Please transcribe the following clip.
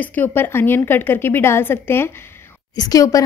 इसके ऊपर onion cut करके भी डाल सकते हैं। इसके ऊपर।